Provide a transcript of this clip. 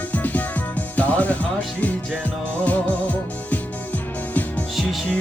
তার হাসি যেন শিশির।